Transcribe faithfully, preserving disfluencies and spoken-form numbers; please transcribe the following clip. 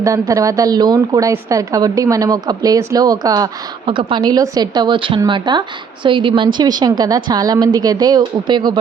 దాని తర్వాత లోన్ కూడా ఇస్తారు కాబట్టి మనం ఒక ప్లేస్లో ఒక ఒక పనిలో సెట్ అవ్వచ్చు అనమాట. సో ఇది మంచి విషయం కదా, చాలా మందికి అయితే ఉపయోగపడుతుంది.